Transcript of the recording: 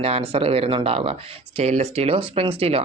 Answer വരുന്നുണ്ടാവുക. Stainless സ്റ്റീലോ spring സ്റ്റീലോ?